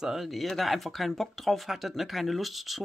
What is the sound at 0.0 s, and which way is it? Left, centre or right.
Speech, centre.